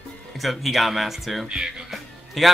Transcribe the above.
Except he got a mask too. Yeah, go ahead. He got